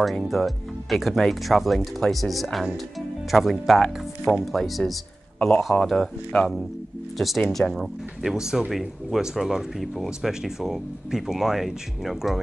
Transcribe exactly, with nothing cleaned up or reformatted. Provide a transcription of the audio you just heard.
Worrying that it could make traveling to places and traveling back from places a lot harder, um, just in general. It will still be worse for a lot of people, especially for people my age, you know, growing.